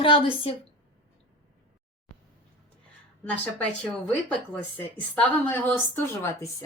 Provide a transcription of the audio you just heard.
Градусів. Наше печиво випеклося і ставимо його остужуватися.